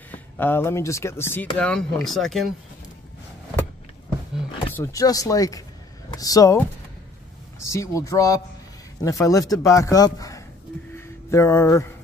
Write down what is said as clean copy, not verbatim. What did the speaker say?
Let me just get the seat down 1 second. So just like so, seat will drop, and if I lift it back up, there are